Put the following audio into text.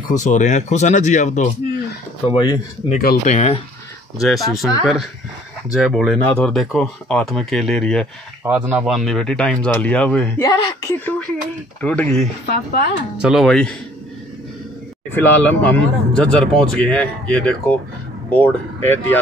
खुश हो रहे हैं, खुश है ना जी अब तो? तो भाई निकलते हैं। जय शिव शंकर, जय भोलेनाथ। और देखो हाथ में के ले रही है, आज ना बांधनी बेटी, टाइम जा लिया अब। यार राखी टूट गई, टूट गई पापा। चलो भाई फिलहाल हम झज्जर पहुंच गए हैं। ये देखो बोर्ड।